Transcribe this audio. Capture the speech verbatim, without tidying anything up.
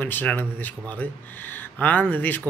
മനുഷ്യനാണ് നിതീഷ് കുമാർ. ആ നിതീഷ്.